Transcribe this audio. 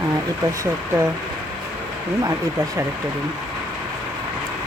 এপাশে একটা রুম আর এ পাশে আরেকটা রুম।